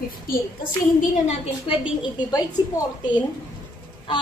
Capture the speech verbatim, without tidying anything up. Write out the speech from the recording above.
fifteen. Kasi hindi na natin pwedeng i-divide si fourteen.